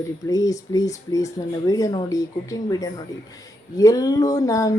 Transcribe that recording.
Please please please ನನ್ನ video ನೋಡಿ, cooking video ನೋಡಿ. ಎಲ್ಲೂ ನಾನು.